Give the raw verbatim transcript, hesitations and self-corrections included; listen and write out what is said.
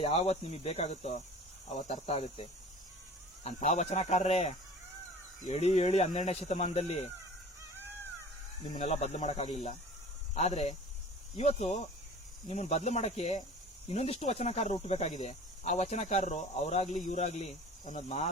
ಯಾವತ್ತು ನಿಮಗೆ ಬೇಕಾಗುತ್ತೋ ಅವತ್ತು ಅರ್ಥ ಆಗುತ್ತೆ. ಅಂತ ವಚನಕಾರರೇ ಹೇಳಿ ಹೇಳಿ ಹನ್ನೆರಡನೇ ಶತಮಾನದಲ್ಲಿ ನಿಮ್ಮನ್ನೆಲ್ಲ ಬದಲು ಮಾಡೋಕ್ಕಾಗಲಿಲ್ಲ. ಆದರೆ ಇವತ್ತು ನಿಮ್ಮನ್ನು ಬದಲು ಮಾಡೋಕ್ಕೆ ಇನ್ನೊಂದಿಷ್ಟು ವಚನಕಾರರು ಹುಟ್ಟಬೇಕಾಗಿದೆ. ಆ ವಚನಕಾರರು ಅವರಾಗ್ಲಿ ಇವರಾಗ್ಲಿ ಅನ್ನೋದು ಮಾತ್ರ.